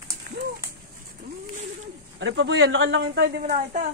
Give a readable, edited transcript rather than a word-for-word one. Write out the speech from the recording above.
Ano pa boy, yan? Laki-laki tayo, hindi mo nakita.